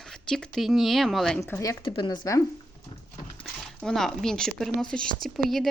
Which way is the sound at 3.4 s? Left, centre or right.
Centre.